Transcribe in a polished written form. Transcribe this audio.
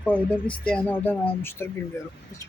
Koydum. İsteyen oradan almıştır bilmiyorum. Hiçbir